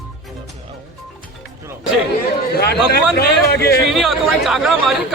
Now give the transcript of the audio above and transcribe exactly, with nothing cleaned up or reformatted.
છે. ભગવાનને સિંહની હથોડી ચાકડા મારી.